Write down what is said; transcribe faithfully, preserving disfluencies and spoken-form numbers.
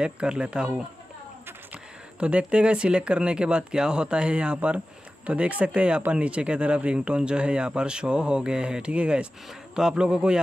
कर लेता हूँ। तो देखते हैं गाइस सिलेक्ट करने के बाद क्या होता है यहाँ पर। तो देख सकते हैं यहाँ पर नीचे की तरफ रिंगटोन जो है यहाँ पर शो हो गए हैं, ठीक है गाइस। तो आप लोगों को यहाँ।